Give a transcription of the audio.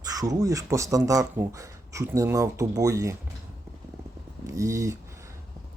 Шуруєш по стандартну, чуть не на автобої. І.